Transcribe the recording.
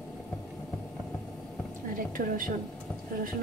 আর একটু রসুন। রসুন।